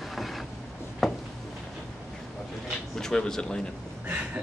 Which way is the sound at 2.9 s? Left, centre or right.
Centre.